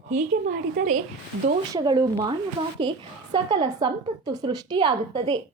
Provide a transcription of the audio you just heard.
ಹೀಗೆ ಮಾಡಿದರೆ ದೋಷಗಳು ಮಾಯವಾಗಿ ಸಕಲ ಸಂಪತ್ತು ಸೃಷ್ಟಿಯಾಗುತ್ತದೆ.